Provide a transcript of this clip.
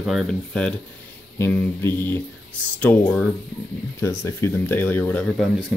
They've already been fed in the store because they feed them daily or whatever, but I'm just going